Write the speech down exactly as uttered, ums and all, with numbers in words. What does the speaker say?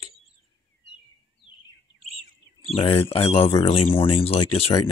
But I, I love early mornings like this right now.